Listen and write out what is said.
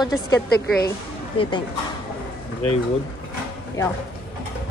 I'll just get the gray. What do you think? Gray wood. Yeah.